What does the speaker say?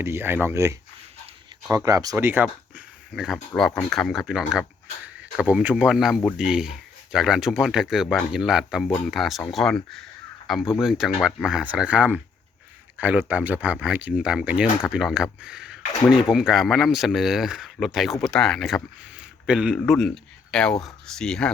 ดีไอ้น้องเอ้ย ขอกราบสวัสดีครับ นะครับ รอบคำๆครับพี่น้องครับ กับผมชุมพรนามบุตรดี จากร้านชุมพรแท็กเตอร์บ้านหินลาดตำบลทาสองคอน อำเภอเมืองจังหวัดมหาสารคาม ขายรถตามสภาพหากินตามกระเยิ่มครับพี่น้องครับ มื้อนี้ผมกามานำเสนอรถไถคูโบต้านะครับ เป็นรุ่น L 4 5